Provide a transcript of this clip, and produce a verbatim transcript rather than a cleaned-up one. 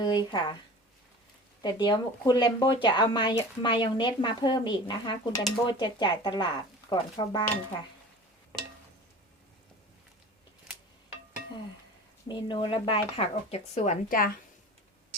ยค่ะ แต่เดี๋ยวคุณแลมโบ้จะเอามามายองเนสมาเพิ่มอีกนะคะ คุณแลมโบ้จะจ่ายตลาดก่อนเข้าบ้านค่ะ เมนูระบายผักออกจากสวนจ้ะ